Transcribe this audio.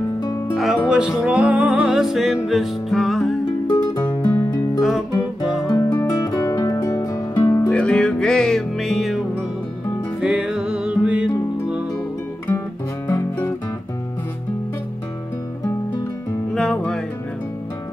I was lost in the stars up above, till you gave me a world filled with love. Now I know.